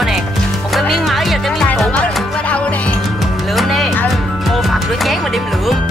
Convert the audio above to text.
Nè, một cái miếng mới và cái miếng cũ. Qua đâu nè? Lượm nè. Mô Phật rửa chén mà đem lượm.